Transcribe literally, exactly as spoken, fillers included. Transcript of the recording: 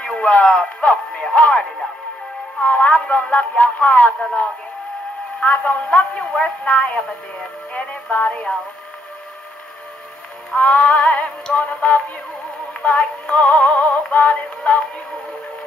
You, uh, love me hard enough. Oh, I'm gonna love you hard, little Augie. I'm gonna love you worse than I ever did anybody else. I'm gonna love you like nobody's loved you.